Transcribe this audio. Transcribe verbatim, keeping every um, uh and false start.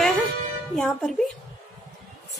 है यहाँ पर भी।